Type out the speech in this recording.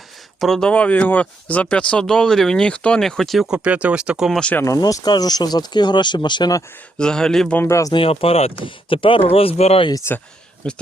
Продавав його за 500 доларів, ніхто не хотів купити ось таку машину. Ну, скажу, що за такі гроші машина взагалі бомбезний апарат. Тепер розбирається. Ось.